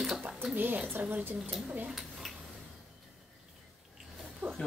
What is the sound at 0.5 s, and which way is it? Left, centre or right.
Speech, right.